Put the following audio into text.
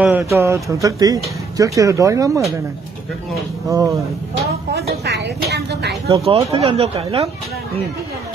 Cho thưởng thức tí, trước kia đói lắm rồi đây này. Rất ngon. Có rau cải, thích ăn rau cải không? Rồi có thích ăn rau cải lắm. Ừ.